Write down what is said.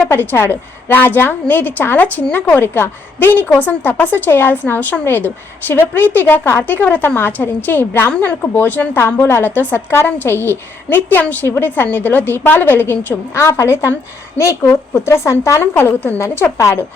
పరిచాడు. రాజా, నీది చాలా చిన్న కోరిక. దీనికోసం తపస్సు చేయాల్సిన అవసరం లేదు. శివప్రీతిగా కార్తీక వ్రతం ఆచరించి బ్రాహ్మణులకు భోజనం తాంబూలాలతో సత్కారం చెయ్యి. నిత్యం శివుడి సన్నిధిలో దీపాలు వెలిగించు. ఆ ఫలితం నీకు పుత్ర సంతానం కలుగుతుందని చెప్పాడు.